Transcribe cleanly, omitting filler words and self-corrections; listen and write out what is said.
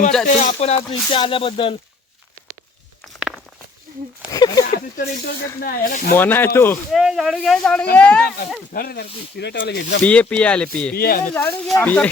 वाटतंय आपण आज इथे आल्याबद्दल? अरे, असिस्टंट इंटरव्ह्यू घेत नाही याला. मोना आहे तो. झाडू घे, झाडू घे. धर रे, धर, सिगरेट वाले घेतला. पीए, पीए आले, पीए. पीए आले. झाडू घे. पीए.